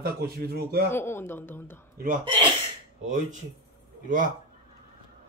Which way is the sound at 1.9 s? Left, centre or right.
Right.